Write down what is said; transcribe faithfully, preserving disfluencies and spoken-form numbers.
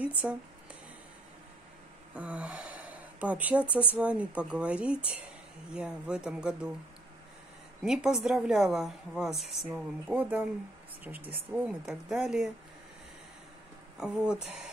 Пообщаться с вами, поговорить. Я в этом году не поздравляла вас с Новым годом, с Рождеством и так далее. Вот.